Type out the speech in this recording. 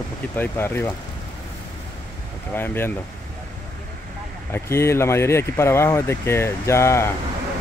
Un poquito ahí para arriba, para que vayan viendo. Aquí la mayoría aquí para abajo es de que ya.